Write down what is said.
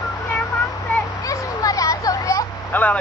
Já mám teď. Ježišmarja, co je? Hele, ale.